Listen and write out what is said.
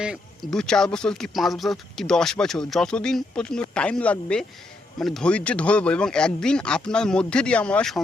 2-4 বছর কি 5 বছর কি 10 বছর, যতদিন পর্যন্ত টাইম লাগবে মানে ধৈর্য ধরবো এবং একদিন আপনার মধ্যে দিয়ে আমরা।